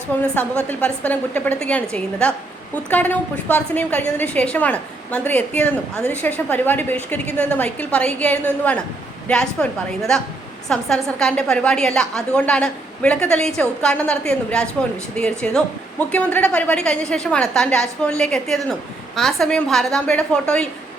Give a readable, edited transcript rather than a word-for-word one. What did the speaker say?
രാജ്ഭവനും സംഭവത്തിൽ പരസ്പരം കുറ്റപ്പെടുത്തുകയാണ് ചെയ്യുന്നത്. ഉദ്ഘാടനവും പുഷ്പാർച്ചനയും കഴിഞ്ഞതിന് ശേഷമാണ് മന്ത്രി എത്തിയതെന്നും അതിനുശേഷം പരിപാടി ബഹിഷ്കരിക്കുന്നുവെന്ന് മൈക്കിൽ പറയുകയായിരുന്നുവെന്നുമാണ് രാജ്ഭവൻ പറയുന്നത്. സംസ്ഥാന സർക്കാരിന്റെ പരിപാടിയല്ല, അതുകൊണ്ടാണ് വിളക്ക് തെളിയിച്ച് ഉദ്ഘാടനം നടത്തിയെന്നും രാജ്ഭവൻ വിശദീകരിച്ചിരുന്നു. മുഖ്യമന്ത്രിയുടെ പരിപാടി കഴിഞ്ഞ ശേഷമാണ് താൻ രാജ്ഭവനിലേക്ക് എത്തിയതെന്നും ആ സമയം ഭാരതാംബയുടെ ഫോട്ടോയിൽ